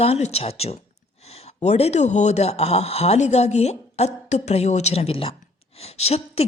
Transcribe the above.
ಕಾಲು ಚಾಚು. ಒಡೆದು ಹೋದ ಆ ಹಾಲಿಗಾಗಿಯೇ ಅತ್ತು ಪ್ರಯೋಜನವಿಲ್ಲ. ಶಕ್ತಿ.